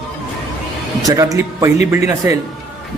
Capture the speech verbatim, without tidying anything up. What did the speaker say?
जगातली पहिली बिल्डिंग असेल.